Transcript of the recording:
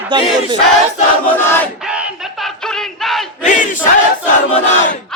দান করবে। নেতার চুরি নাই। পীর সাহেব চরমোনাই।